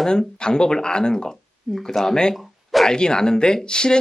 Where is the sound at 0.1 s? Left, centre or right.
Centre.